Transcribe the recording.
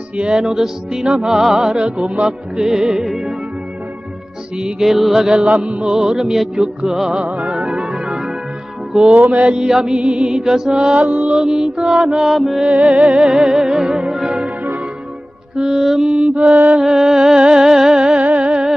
Si è nu destino amaro comm'a che, si chella che l'ammore mio cchiù caro, comme gli amici s'allontana a me. Tempesta.